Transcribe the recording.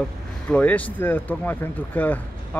Ploiești, tocmai pentru că